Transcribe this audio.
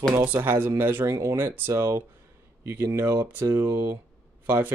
This one also has a measuring on it, so you can know up to 5